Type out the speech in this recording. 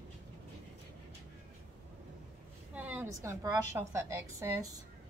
And I'm just going to brush off that excess.